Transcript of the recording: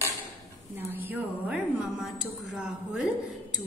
Now here Mama took Rahul to